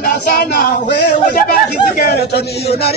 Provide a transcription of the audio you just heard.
Sana wewe utabaki skeleton.